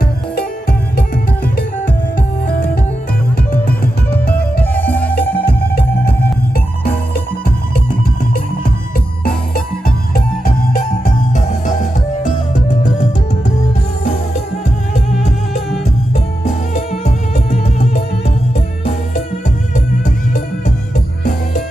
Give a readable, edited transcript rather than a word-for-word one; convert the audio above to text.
(no speech)